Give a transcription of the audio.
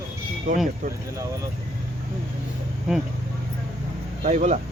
थोडक्यात थोडक्यात. ताई बोला.